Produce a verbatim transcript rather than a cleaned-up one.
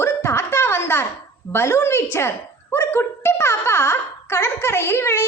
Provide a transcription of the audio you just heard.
ஒரு தாத்தா வந்தார், பலூன் விற்றார். ஒரு குட்டி பாப்பா கடற்கரையில்.